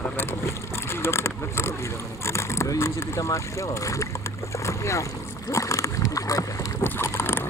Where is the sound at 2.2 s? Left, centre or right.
Left.